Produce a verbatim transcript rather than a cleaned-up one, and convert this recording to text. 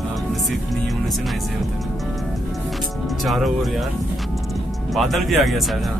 नसीब नहीं होने से ना ऐसे होता है ना। चारों ओर यार बादल भी आ गया शायद। हाँ।